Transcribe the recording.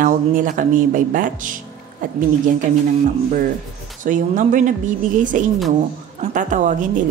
Tinawag nila kami by batch at binigyan kami ng number. So yung number na bibigay sa inyo, ang tatawagin nila.